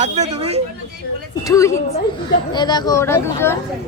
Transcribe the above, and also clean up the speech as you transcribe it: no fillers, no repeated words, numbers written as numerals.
তুমি? এ দেখো ওরা দুজন।